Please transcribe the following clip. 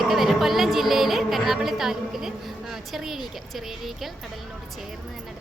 വരും. കൊല്ലം ജില്ലയിൽ കരുനാഗപ്പള്ളി താലൂക്കിൽ ചെറിയഴീക്കൽ കടലിനോട് ചേർന്ന് തന്നെ.